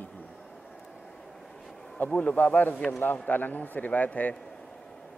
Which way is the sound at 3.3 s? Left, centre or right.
Left.